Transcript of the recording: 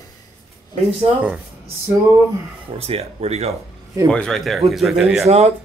Wings out. So where's he at? Where'd he go? Oh, he's right there. He's right there. Yeah. Out.